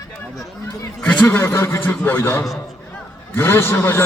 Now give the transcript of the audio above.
Küçük orta küçük boyda güreş yapacak.